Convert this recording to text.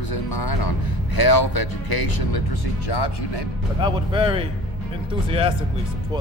In mind on health, education, literacy, jobs, you name it. But I would very enthusiastically support.